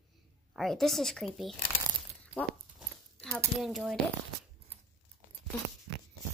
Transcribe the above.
Alright, this is creepy. Well, hope you enjoyed it.